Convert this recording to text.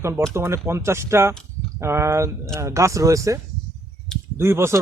এখন বর্তমানে 50টা গাছ রয়েছে। 2 বছর।